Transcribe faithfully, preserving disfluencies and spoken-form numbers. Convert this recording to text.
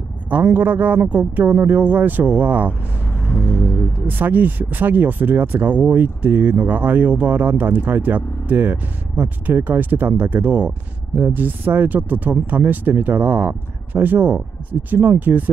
アンゴラ側の国境の両替商は、詐欺、詐欺をするやつが多いっていうのがアイオーバーランダーに書いてあって、まあ、警戒してたんだけど、実際ちょっとと試してみたら、最初いちまんきゅうせん。